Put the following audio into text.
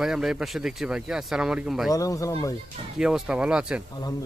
ভাই আমরা এই পাশে দেখছি ভাইকে। আসসালামু আলাইকুম ভাই। ওয়ালাইকুম সালাম ভাই। কি অবস্থা, ভালো আছেন? আলহামদুলিল্লাহ।